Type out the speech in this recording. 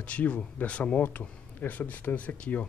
Dessa moto, essa distância aqui, ó.